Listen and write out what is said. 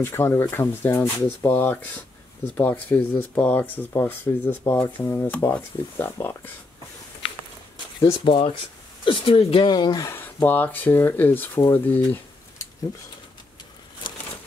Conduit comes down to this box. This box feeds this box, this box feeds this box, and then this box feeds that box. This box, this 3-gang box here is for the, oops.